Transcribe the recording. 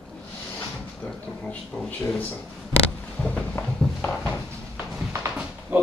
Так, тут, значит, получается.